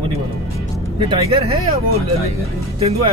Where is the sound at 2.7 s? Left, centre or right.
Centre.